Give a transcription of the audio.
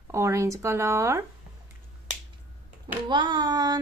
Orange color. 1.